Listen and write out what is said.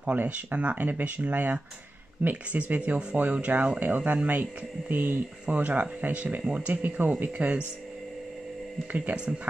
Polish and that inhibition layer mixes with your foil gel. It'll then make the foil gel application a bit more difficult because you could get some